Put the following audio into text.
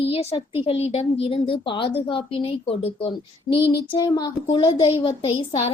தீய சக்திகளிடம் இருந்து பாதுகாப்பினை கொடுக்கும். நீ நிச்சயமாக குல தெய்வத்தை.